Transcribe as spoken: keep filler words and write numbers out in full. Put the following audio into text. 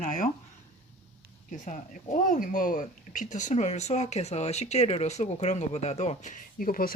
그래서 꼭 뭐 비트 순을 수확해서 식재료로 쓰고 그런 것보다도 이거 보세요.